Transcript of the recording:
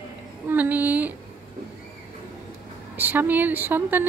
মানে স্বামীর সন্তানের।